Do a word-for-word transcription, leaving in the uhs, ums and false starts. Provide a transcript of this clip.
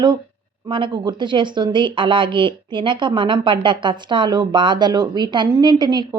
మనకు గుర్తు చేస్తుంది. అలాగే తినక మనం పడ్డ కష్టాలు, బాధలు వీటన్నింటినీ.